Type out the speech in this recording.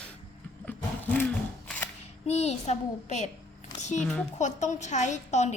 นี่สบู่เป็ดที่ทุกคนต้องใช้ตอน